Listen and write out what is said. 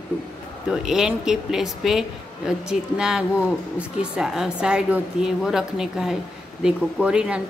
2। तो एन के प्लेस पे जितना वो उसकी साइड होती है वो रखने का है। देखो कोरिन।